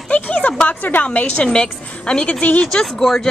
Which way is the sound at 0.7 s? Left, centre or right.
Left.